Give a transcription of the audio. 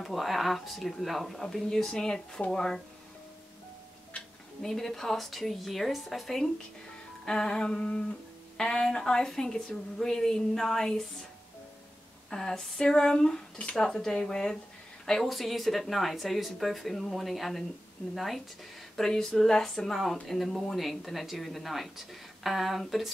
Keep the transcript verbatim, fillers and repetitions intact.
I absolutely love. I've been using it for maybe the past two years, I think. Um, and I think it's a really nice uh, serum to start the day with. I also use it at night, so I use it both in the morning and in the night, but I use less amount in the morning than I do in the night. Um, but it's